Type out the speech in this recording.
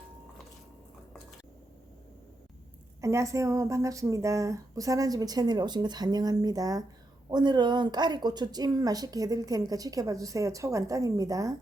안녕하세요. 반갑습니다. 부산한집의 채널에 오신 것 환영합니다. 오늘은 까리고추찜 맛있게 해드릴 테니까 지켜봐 주세요. 초간단입니다.